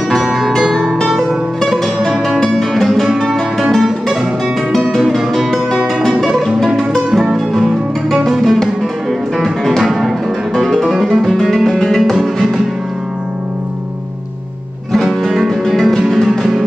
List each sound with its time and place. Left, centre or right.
0.2 s music: centre
0.7 s music: centre
1.0 s music: centre
2.0 s music: centre
2.4 s music: centre
8.2 s music: centre
14.9 s music: centre
15.6 s music: centre